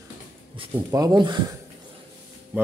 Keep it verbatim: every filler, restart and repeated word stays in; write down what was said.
Os pawon.